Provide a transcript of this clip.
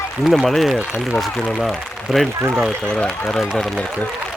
இந்த மலையை கண்டு ரசிக்கணும்னா பிரையண்ட் பூங்காவை தவிர வேறு எந்த இடம் இருக்குது?